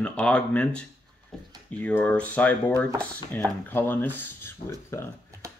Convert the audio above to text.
Augment your cyborgs and colonists with